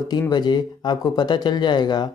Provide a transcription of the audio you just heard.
3 बजे आपको पता चल जाएगा।